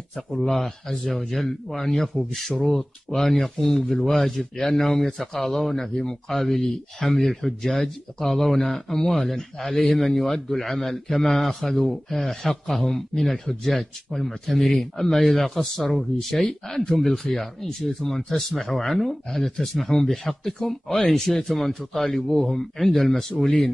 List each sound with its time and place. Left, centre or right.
0.4 s a man's voice: centre
11.6 s a man's voice: centre
11.9 s a man's voice: centre